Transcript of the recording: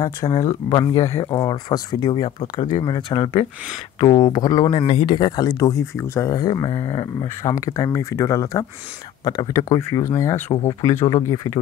Channel बन गया है और फर्स्ट वीडियो भी अपलोड कर दिया मेरे चैनल पे। तो बहुत लोगों ने नहीं देखा है, खाली 2 ही व्यूज़ आया है। मैं शाम के टाइम में वीडियो डाला था, बट अभी तक कोई व्यूज़ नहीं आया। सो होपफुली जो लोग ये वीडियो।